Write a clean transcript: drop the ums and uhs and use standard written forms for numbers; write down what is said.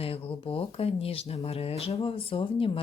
Глибоке, ніжне мереживо, зовні.